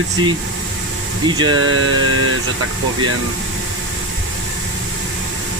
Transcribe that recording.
Idzie, że tak powiem,